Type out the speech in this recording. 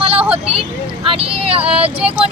होती आणि जे कोणी.